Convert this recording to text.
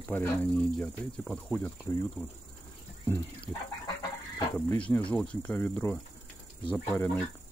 Пареное не едят. А эти подходят, клюют вот. Это ближнее желтенькое ведро запаренной.